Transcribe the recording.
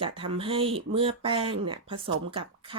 จะทำให้เมื่อแป้งเนี่ยผสมกับข้